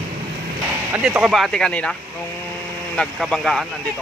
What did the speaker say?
Andito ka ba, ate, kanina? Nung nagkabanggaan, andito?